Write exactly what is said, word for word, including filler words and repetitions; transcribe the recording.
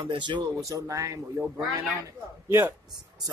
That's yours with your name or your brand on it. Yeah. So.